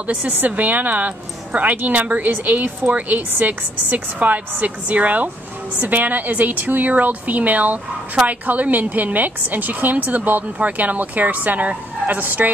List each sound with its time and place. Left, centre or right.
0.0 s a woman's voice: right